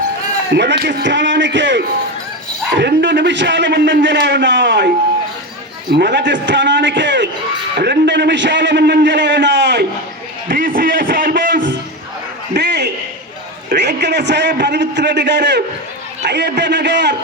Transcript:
మొదటి స్థానానికి 2 నిమిషాలు ముందంజలో ఉన్నాయి. మొదటి స్థానానికి 2 నిమిషాల ముందంజలో ఉన్నాయి. DCSR bulls D Venkata Sai పవిత్ర రెడ్డి గారు, అయోధ్య నగర్.